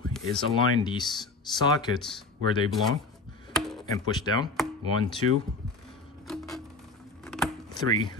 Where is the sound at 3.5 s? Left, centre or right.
Centre.